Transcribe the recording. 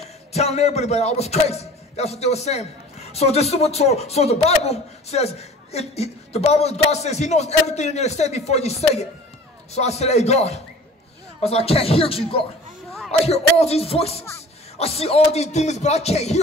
Telling everybody, but I was crazy. That's what they were saying. So this is what, so the Bible says, the Bible, God says he knows everything you're going to say before you say it. So I said, hey, God. I was like, I can't hear you, God. I hear all these voices. I see all these demons, but I can't hear.